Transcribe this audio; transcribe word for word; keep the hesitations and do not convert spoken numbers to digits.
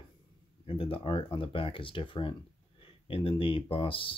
And then the art on the back is different. And then the boss.